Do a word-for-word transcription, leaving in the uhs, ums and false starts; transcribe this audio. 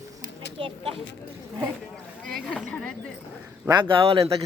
నాకు కావాలి ఎంత.